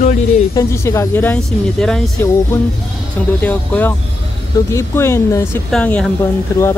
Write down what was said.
1월 1일 현지 시각 11시입니다. 11시 5분 정도 되었고요. 여기 입구에 있는 식당에 한번 들어와.